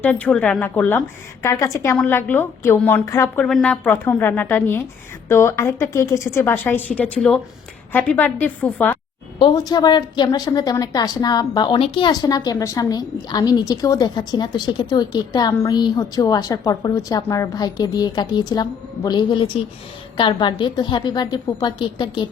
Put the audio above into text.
ঝোল রান্না করলাম। কার কাছে কেমন লাগলো কেউ মন খারাপ করবেন না প্রথম রান্নাটা নিয়ে। তো আরেকটা কেক এসেছে বাসায়, সেটা ছিল হ্যাপি বার্থডে ফুফা। ও হচ্ছে আবার ক্যামেরার সামনে তেমন একটা আসে না, বা অনেকেই আসে না ক্যামেরার সামনে, আমি নিজেকেও দেখাচ্ছি না। তো সেক্ষেত্রে ওই কেকটা আমি হচ্ছে ও আসার পরপর হচ্ছে আপনার ভাইকে দিয়ে কাটিয়েছিলাম, বলেই ফেলেছি কার বার্থডে। তো হ্যাপি বার্থডে ফুপা কেকটা।